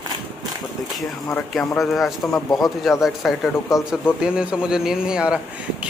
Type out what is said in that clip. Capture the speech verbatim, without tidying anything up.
पर देखिए हमारा कैमरा जो है, आज तो मैं बहुत ही ज़्यादा एक्साइटेड हूँ। कल से दो तीन दिन से मुझे नींद नहीं आ रहा।